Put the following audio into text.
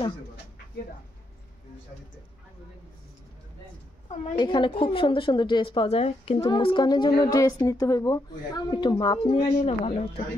এখানে খুব সুন্দর সুন্দর ড্রেস পাওয়া যায়, কিন্তু মুস্কানের জন্য ড্রেস নিতে হইব, একটু মাপ নিয়ে নিলে ভালো হতো।